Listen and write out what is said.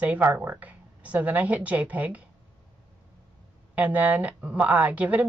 Save artwork. So then I hit JPEG, and then give it a